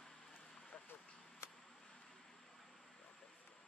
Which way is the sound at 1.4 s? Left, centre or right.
Left.